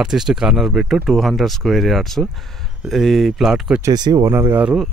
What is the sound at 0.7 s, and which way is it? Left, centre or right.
Speech, centre.